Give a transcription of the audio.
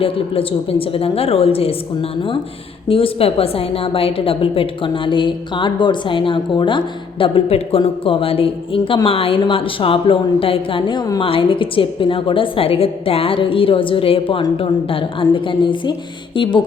క్లిప్లో చూపించే విధంగా రోల్ చేసుకున్నాను. న్యూస్ పేపర్స్ అయినా బయట డబ్బులు పెట్టుకొనాలి, కార్డ్బోర్డ్స్ అయినా కూడా డబ్బులు పెట్టి కొనుక్కోవాలి. ఇంకా మా ఆయన వాళ్ళ షాప్లో ఉంటాయి, కానీ మా ఆయనకి చెప్పినా కూడా సరిగా తేరు, ఈరోజు రేపు అంటూ ఉంటారు. అందుకనేసి ఈ బుక్స్.